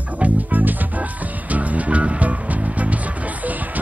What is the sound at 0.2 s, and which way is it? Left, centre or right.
Music, right.